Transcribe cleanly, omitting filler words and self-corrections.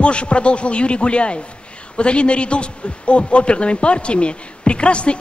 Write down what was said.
Позже продолжил Юрий Гуляев. Вот они наряду с оперными партиями прекрасно.